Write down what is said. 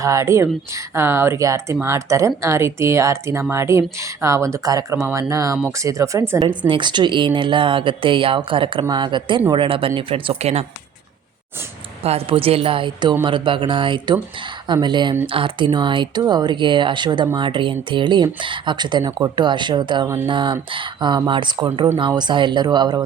ಹಾಡಿ ಅವರಿಗೆ ಆರತಿ ಮಾಡ್ತಾರೆ. ಆ ರೀತಿ ಆರತಿನ ಮಾಡಿ ಆ ಒಂದು ಕಾರ್ಯಕ್ರಮವನ್ನು ಮುಗಿಸಿದ್ರು friends. Friends, next ಏನೆಲ್ಲ ಆಗುತ್ತೆ, ಯಾವ ಕಾರ್ಯಕ್ರಮ ಆಗುತ್ತೆ ನೋಡೋಣ ಬನ್ನಿ ಫ್ರೆಂಡ್ಸ್, ಓಕೆನಾ? ಪಾದ ಪೂಜೆ ಎಲ್ಲ ಆಯಿತು, ಮರದ ಬಾಗಣ ಆಯಿತು, ಆಮೇಲೆ ಆರತಿನೂ ಆಯಿತು. ಅವರಿಗೆ ಆಶೀರ್ವಾದ ಮಾಡಿರಿ ಅಂಥೇಳಿ ಅಕ್ಷತೆಯನ್ನು ಕೊಟ್ಟು ಆಶೀರ್ವಾದವನ್ನು ಮಾಡಿಸ್ಕೊಂಡ್ರು. ನಾವು ಸಹ ಎಲ್ಲರೂ ಅವರ.